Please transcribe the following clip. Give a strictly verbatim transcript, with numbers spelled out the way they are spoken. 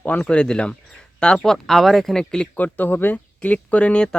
On করে দিলাম। তারপর আবার এখানে ক্লিক করতে হবে। ক্লিক করে নিয়ে।